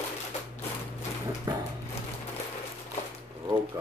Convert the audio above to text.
Roca.